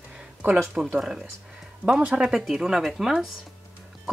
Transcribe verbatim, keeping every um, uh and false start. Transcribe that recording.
con los puntos revés. Vamos a repetir una vez más.